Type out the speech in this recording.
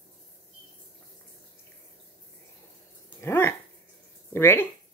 All right. You ready?